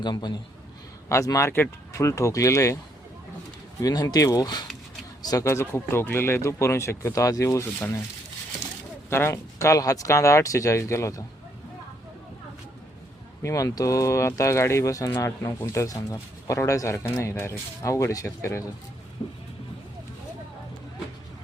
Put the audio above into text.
Company. आज market फुल ठोकलेलं आहे. विनंती आहे भाऊ, सकाळचं खूप ठोकलेलं आहे, दुपारून शक्यतो आज येऊ सुद्धा नाही, कारण काल हाच कांदा 840 गेला होता. मी म्हणतो आता गाडी बसून 8-9 क्विंटल समजा परवडायसारखं नाही, डायरेक्ट अवघड आहे शेतकऱ्याचं.